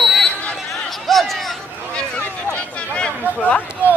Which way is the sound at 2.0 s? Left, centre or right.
Left.